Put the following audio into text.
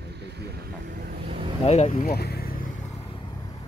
Cây kia nó mọc. Đấy đấy, đúng rồi.